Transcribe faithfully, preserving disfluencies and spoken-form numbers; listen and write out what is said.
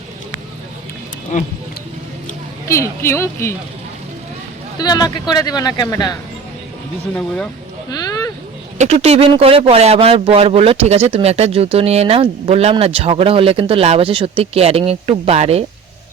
কি কি উ কি তুমি আমাকে করে দিবা না ক্যামেরা? দিছি না। হুম। একটু টিফিন করে পরে আমার বর বললো, ঠিক আছে, তুমি একটা জুতো নিয়ে নাও। বললাম না, ঝগড়া হলে কিন্তু লাভ আছে, সত্যি কেয়ারিং একটু বাড়ে।